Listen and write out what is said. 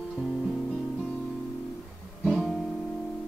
(no speech)